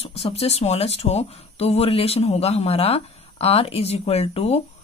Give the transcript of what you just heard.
सबसे स्मॉलेस्ट हो तो वो रिलेशन होगा हमारा r is equal to.